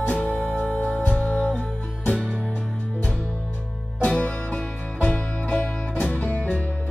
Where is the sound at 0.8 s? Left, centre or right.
Left.